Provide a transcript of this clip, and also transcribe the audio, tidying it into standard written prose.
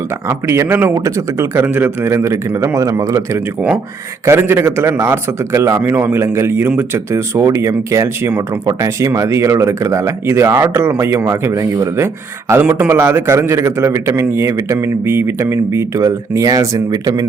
தான். அப்படி என்னென்ன ஊட்டச்சத்துக்கள் கருஞ்சீரகத்தில் நிறைந்திருக்கின்றதை முதல்ல தெரிஞ்சுக்குவோம். கருஞ்சீரகத்தில் நார் சத்துக்கள், அமினோ அமிலங்கள், இரும்புச்சத்து, சோடியம், கால்சியம் மற்றும் பொட்டாசியம் அதிக அளவில் இருக்கிறதால இது ஆற்றல் மையமாக விளங்கி வருது. அது மட்டுமல்லாது கருஞ்சீரகத்தில் vitamin A, vitamin B, vitamin B12, niacin, vitamin